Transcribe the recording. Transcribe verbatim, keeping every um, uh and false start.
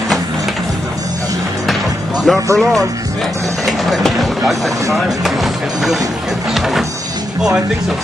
Not for long. Oh, I think so.